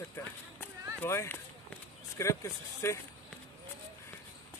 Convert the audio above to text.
सकते हैं। तो आए स्क्रैप के से।